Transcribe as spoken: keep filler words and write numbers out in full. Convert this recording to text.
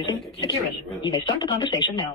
Secure it. You may start the conversation now.